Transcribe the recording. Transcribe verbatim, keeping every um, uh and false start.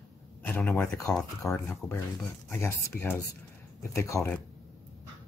I don't know why they call it the Garden Huckleberry, but I guess it's because if they called it